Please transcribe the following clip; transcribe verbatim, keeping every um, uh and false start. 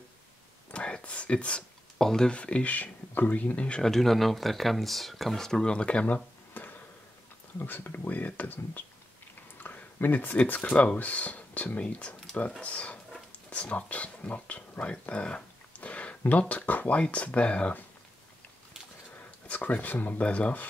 It's, it's olive-ish, greenish. I do not know if that comes, comes through on the camera. Looks a bit weird, doesn't it? I mean, it's, it's close to meat, but it's not, not right there. Not quite there. Let's scrape some of that off.